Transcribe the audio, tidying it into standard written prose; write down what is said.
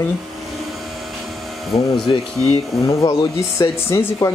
Vamos ver aqui no valor de R$ 740.